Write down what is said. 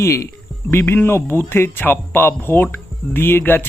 বিভিন্ন বুথে ছাপ্পা ভোট দিয়ে গেছে।